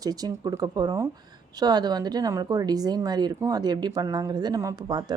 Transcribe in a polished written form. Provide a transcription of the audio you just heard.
Stitching கொடுக்க போகிறோம். So அது வந்துட்டு நம்மளுக்கு ஒரு டிசைன் மாதிரி இருக்கும். அது எப்படி பண்ணலாங்கிறது நம்ம இப்போ பார்த்துடலாம்.